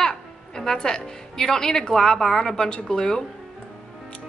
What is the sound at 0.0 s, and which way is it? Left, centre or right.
Music, centre.